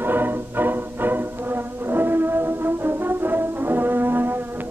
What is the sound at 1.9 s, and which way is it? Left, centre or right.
Brass instrument, right.